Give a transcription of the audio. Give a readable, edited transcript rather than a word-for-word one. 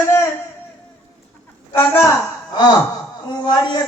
ને કાકા. હા. હું વાડીએ.